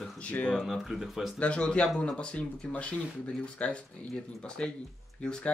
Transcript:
Типа, на открытых фестах. Даже вот я был на последнем Booking Машине, когда Lil Skies, или это не последний, Lil Skies.